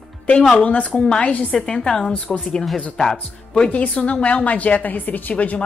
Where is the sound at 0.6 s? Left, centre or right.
Left; by 3.2 s centre.